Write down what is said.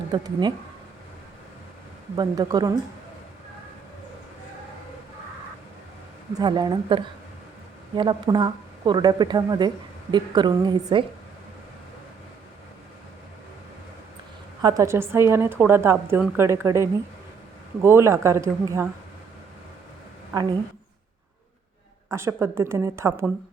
पद्धतीने बंद करून झाल्यानंतर याला पुन्हा कोरड्या पिठामध्ये डीप करून घ्यायचं आहे. हाताच्या साह्याने थोडा दाब देऊन कडेकडेने गोल आकार देऊन घ्या आणि अशा पद्धतीने थापून.